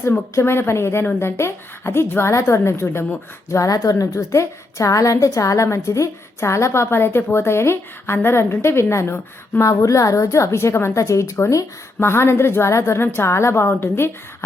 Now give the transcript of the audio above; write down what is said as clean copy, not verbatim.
అసలు ముఖ్యమైన పని ఏదైనా ఉందంటే అది జ్వాలాతోరణం చూడడము. జ్వాలాతోరణం చూస్తే చాలా అంటే చాలా మంచిది, చాలా పాపాలు అయితే పోతాయని అందరూ అంటుంటే విన్నాను. మా ఊర్లో ఆ రోజు అభిషేకం అంతా చేయించుకొని మహానందిలో జ్వాలాతోరణం చాలా బాగుంటుంది.